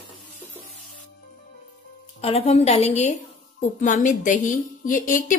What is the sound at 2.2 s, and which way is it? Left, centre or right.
A woman's voice, left.